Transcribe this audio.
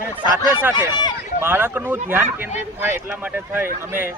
સાથે સાથે બાળકનું ધ્યાન કેન્દ્રિત થાય એટલા માટે થઈ અમે.